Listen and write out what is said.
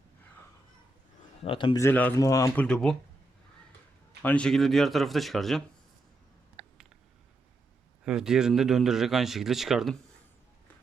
Zaten bize lazım olan ampul de bu. Aynı şekilde diğer tarafı da çıkaracağım. Evet, diğerini de döndürerek aynı şekilde çıkardım.